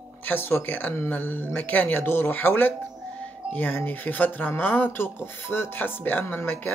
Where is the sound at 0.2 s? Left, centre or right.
Left.